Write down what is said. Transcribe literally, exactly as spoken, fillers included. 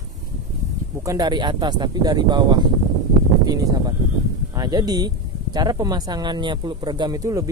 Bukan dari atas, tapi dari bawah. Seperti ini sahabat. Nah, jadi cara pemasangannya pulut peredam itu lebih